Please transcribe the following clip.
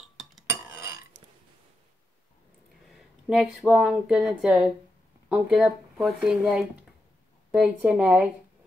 Next, what I'm going to do, I'm going to put in a beaten egg.